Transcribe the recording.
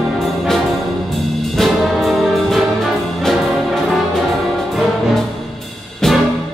(no speech)